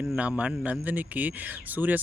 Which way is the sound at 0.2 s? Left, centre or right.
Right.